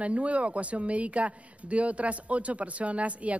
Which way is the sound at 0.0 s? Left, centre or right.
Right.